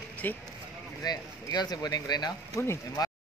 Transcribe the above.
See? Ikaw si Buning Breno? Buning.